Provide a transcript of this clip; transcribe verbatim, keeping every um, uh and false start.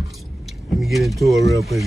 Let me get into it real quick.